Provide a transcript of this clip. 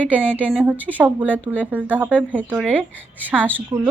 টেনে টেনে হচ্ছে সবগুলো তুলে ফেলতে হবে ভেতরের শাঁসগুলো।